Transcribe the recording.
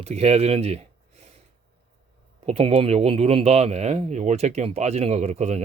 어떻게 해야 되는지. 보통 보면 요거 누른 다음에 요걸 제끼면 빠지는 거 그렇거든요.